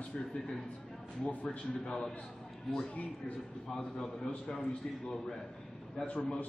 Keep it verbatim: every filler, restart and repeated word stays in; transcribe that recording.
Atmosphere thickens, more friction develops, more heat is deposited on the nose cone, you see it glow red. That's where most